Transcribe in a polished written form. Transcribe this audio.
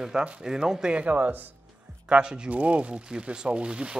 Tá? Ele não tem aquelas caixas de ovo que o pessoal usa de